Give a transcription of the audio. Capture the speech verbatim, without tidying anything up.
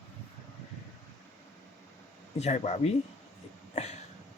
ရိုက်ပါပြီ။